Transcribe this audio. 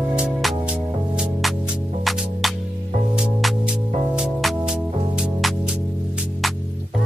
(no speech)